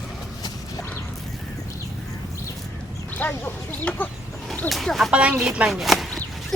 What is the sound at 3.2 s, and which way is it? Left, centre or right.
Speech, left.